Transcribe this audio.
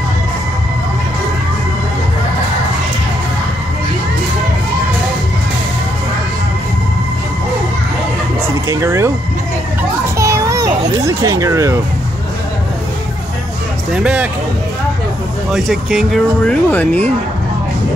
You see the kangaroo? Kangaroo. It is a kangaroo. Stand back. Oh, it's a kangaroo, honey.